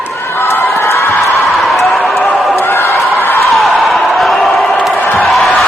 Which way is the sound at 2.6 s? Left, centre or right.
Left.